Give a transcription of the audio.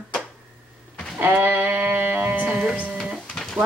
Sanders. What?